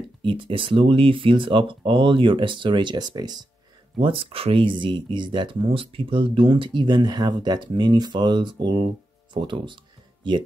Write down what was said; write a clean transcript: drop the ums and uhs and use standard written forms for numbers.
It slowly fills up all your storage space. What's crazy is that most people don't even have that many files or photos. Yet